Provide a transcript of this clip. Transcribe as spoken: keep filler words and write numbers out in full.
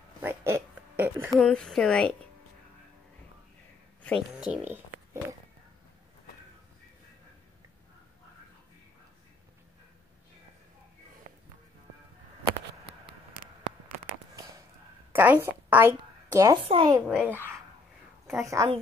Like it, it goes to like fake T V. Yeah. Guys, I guess I would. Guys, I'm.